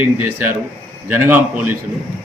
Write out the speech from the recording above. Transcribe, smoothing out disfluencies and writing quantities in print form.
చేశారు జనగాం పోలీసులు.